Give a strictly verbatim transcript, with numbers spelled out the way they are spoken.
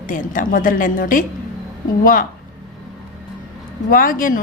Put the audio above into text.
ಅಂತ. ಮೊದಲನೇ ನೋಡಿ, ವ. ವಾಗೆ.